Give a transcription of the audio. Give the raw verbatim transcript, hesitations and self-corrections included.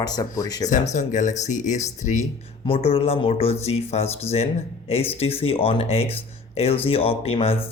WhatsApp পরিষেবা। Samsung Galaxy S three, Motorola Moto G first gen, H T C One X, L G Optimus.